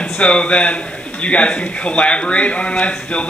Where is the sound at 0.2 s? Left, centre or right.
Left.